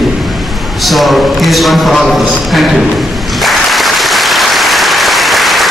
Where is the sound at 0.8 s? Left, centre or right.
Centre.